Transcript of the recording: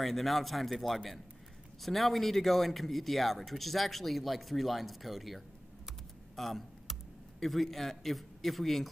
The amount of times they've logged in. So now we need to go and compute the average, which is actually like 3 lines of code here. If we include